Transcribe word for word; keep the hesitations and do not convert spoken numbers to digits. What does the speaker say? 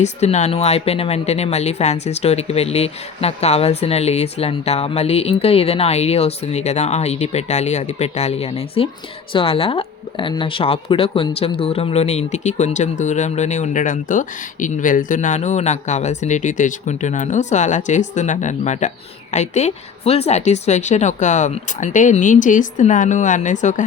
చేస్తున్నాను. అయిపోయిన వెంటనే మళ్ళీ ఫ్యాన్సీ స్టోర్కి వెళ్ళి నాకు కావాల్సిన లేస్లంట, మళ్ళీ ఇంకా ఏదైనా ఐడియా వస్తుంది కదా! ఇది పెట్టాలి, అది పెట్టాలి అనేసి. సో, అలా నా షాప్ కూడా కొంచెం దూరంలోనే, ఇంటికి కొంచెం దూరంలోనే ఉండడంతో ఇన్ వెళ్తున్నాను. నాకు కావాల్సినటివి తెచ్చుకుంటున్నాను. సో, అలా చేస్తున్నాననమాట. అయితే ఫుల్ సాటిస్ఫాక్షన్, ఒక అంటే నేను చేస్తున్నాను అనేసి ఒక.